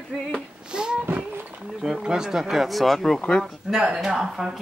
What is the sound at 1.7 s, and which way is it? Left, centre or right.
A woman's voice, centre.